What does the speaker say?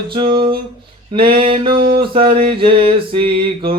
నేను సరిచేసి.